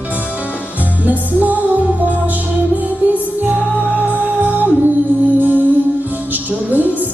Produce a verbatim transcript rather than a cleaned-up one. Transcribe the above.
Не словом вашими піснями, що ви.